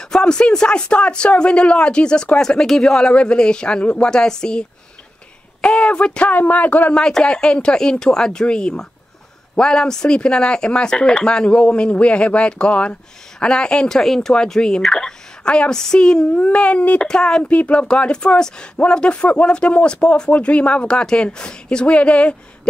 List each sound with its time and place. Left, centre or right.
0.0 s a man's voice: centre; by 6.9 s left
6.9 s speech: centre
16.3 s speech: left
17.0 s speech: centre
17.5 s speech: left